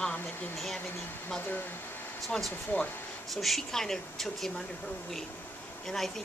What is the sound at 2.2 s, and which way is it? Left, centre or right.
Speech, centre.